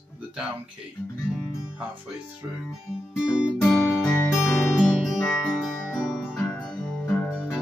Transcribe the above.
the down key halfway through.